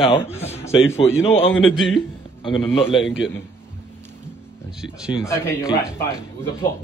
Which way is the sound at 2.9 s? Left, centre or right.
Left.